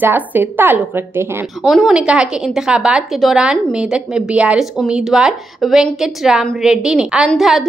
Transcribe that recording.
से ताल्लुक़ रखते हैं। उन्होंने कहा कि इंतखाबात के दौरान मेदक में BRS उम्मीदवार वेंकट राम रेड्डी ने अंधाधुंध।